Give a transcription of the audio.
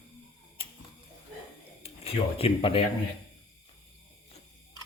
เคี่ยวกินปลาแดกนี่